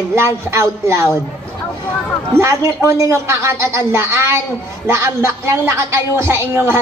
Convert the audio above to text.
Lunch Out Loud. Lagi po ninyong pakatandaan na ang baklang nakatayo sa inyong